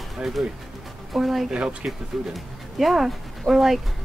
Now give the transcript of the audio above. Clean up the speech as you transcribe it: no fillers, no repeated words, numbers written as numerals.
I agree. Or like... It helps keep the food in. Yeah. Or like,